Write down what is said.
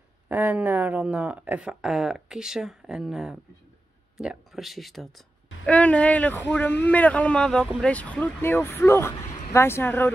En dan even kiezen. En ja, precies dat. Een hele goede middag allemaal. Welkom bij deze gloednieuwe vlog. Wij zijn Rode.